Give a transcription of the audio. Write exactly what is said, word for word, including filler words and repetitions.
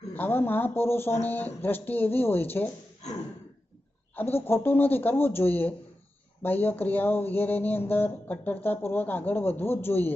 આવા મહાપુરુષોની દ્રષ્ટિ એવી હોય છે. આ બધું ખોટું નથી, કરવું જ જોઈએ. બાહ્ય ક્રિયાઓ વગેરેની અંદર કટ્ટરતાપૂર્વક આગળ વધવું જ જોઈએ.